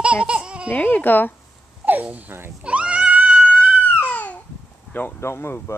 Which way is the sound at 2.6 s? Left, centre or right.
Centre.